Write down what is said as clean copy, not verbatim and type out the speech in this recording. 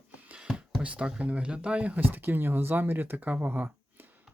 Ось так він виглядає. Ось такі в нього заміри, така вага.